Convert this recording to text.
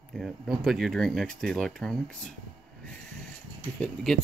Yeah, don't put your drink next to the electronics. If it gets